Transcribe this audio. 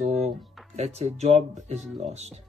So let's say job is lost.